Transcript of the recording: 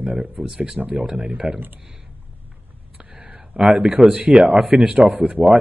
That it was fixing up the alternating pattern. Because here I finished off with white.